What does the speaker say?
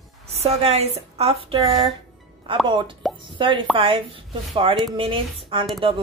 So guys, after about 35 to 40 minutes on the double